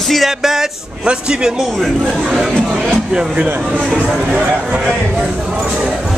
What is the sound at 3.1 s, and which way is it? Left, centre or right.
A man's voice, right.